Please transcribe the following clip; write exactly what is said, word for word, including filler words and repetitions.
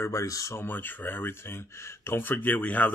Everybody so much for everything. Don't forget we have